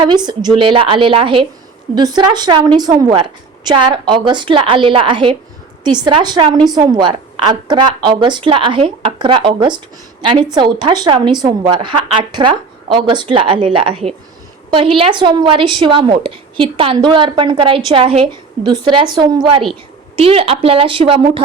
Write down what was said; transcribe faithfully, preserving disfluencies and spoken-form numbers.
अठ्ठावीस जुलैला आलेला आहे. दुसरा श्रावणी सोमवार चार ऑगस्टला आलेला आहे. तिसरा श्रावणी सोमवार अकरा ऑगस्टला आहे, अकरा ऑगस्ट. आणि चौथा श्रावणी सोमवार हा अठरा ऑगस्टला आलेला आहे. पहिल्या सोमवारी शिवामूठ ही तांदूळ अर्पण करायची आहे. दुसऱ्या सोमवारी तीळ आपल्याला शिवामूठ.